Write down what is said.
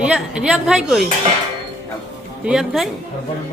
রিয়াদ ভাই কই? রিয়াদ ভাই?